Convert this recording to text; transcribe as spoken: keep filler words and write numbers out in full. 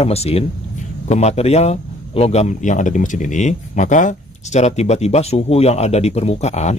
Mesin ke material logam yang ada di mesin ini, maka secara tiba-tiba suhu yang ada di permukaan.